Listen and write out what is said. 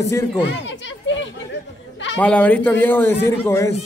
Circo. Malabarista viejo de circo es.